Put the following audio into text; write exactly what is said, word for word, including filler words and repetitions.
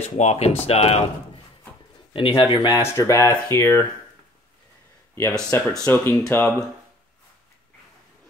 Walk-in style. And you have your master bath here. You have a separate soaking tub.